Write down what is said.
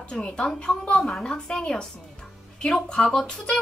중이던 평범한 학생이었습니다. 비록 과거 투쟁